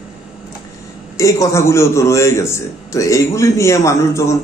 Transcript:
এই কথাগুলিও তো রয়ে গেছে। তো এইগুলি নিয়ে মানুষ যখন